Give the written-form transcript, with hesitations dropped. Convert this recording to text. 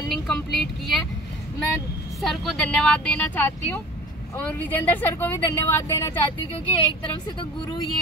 Running complete की है। मैं सर को धन्यवाद देना चाहती हूँ और विजेंद्र सर को भी धन्यवाद देना चाहती हूँ, क्योंकि एक तरफ से तो गुरु ये।